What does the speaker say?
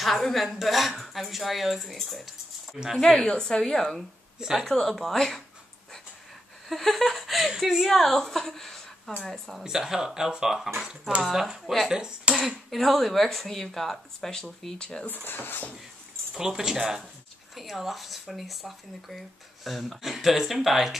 Can't remember. I'm sure he owes me a quid. You know, you look so young. You look like a little boy. Do you help? Alright, so. Is that elf or hamster? What is that? What is this? It only works when you've got special features. Pull up a chair. I think your laugh's funny, slapping the group. Thurston bike.